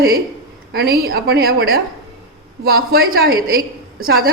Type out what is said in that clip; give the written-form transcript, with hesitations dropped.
आहे आणि आपण ह्या वड्या वाफवायच्या आहेत. एक साधारण.